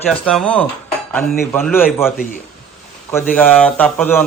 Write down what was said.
చేస్తాము, అన్ని పనులు అయిపోతాయి. కొద్దిగా తప్పదు.